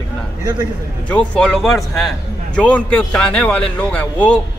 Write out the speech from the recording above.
लिखना है। जो फॉलोअर्स हैं, जो उनके चाहने वाले लोग हैं, वो।